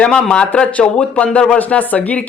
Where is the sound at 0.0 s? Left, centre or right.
Centre.